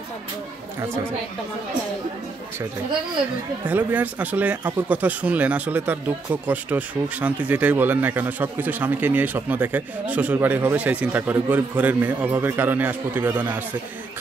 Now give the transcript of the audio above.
থাকবো। আচ্ছা। একটা মানুষ চাই। সেটাই। হ্যালো বিয়ার্স, আসলে আপুর কথা শুনলেন, আসলে তার দুঃখ কষ্ট সুখ শান্তি যেটাই বলেন না কেন সব কিছু স্বামীকে নিয়েই স্বপ্ন দেখে, শ্বশুরবাড়ি হবে সেই চিন্তা করে। গরিব ঘরের মেয়ে, অভাবের কারণে আজ প্রতিবেদনে আসছে।